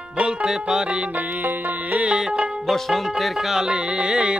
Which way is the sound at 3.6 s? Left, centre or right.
Right.